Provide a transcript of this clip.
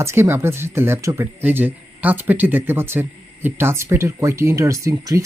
আজকে আমি আপনাদের সাথে ল্যাপটপের এই যে টাচপ্যাডটি দেখতে পাচ্ছেন, এই টাচপ্যাডের কয়েকটি ইন্টারেস্টিং ট্রিক্স।